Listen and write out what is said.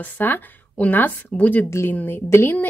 У нас будет длинный. Длинный.